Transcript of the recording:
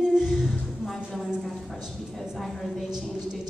My feelings got crushed because I heard they changed it.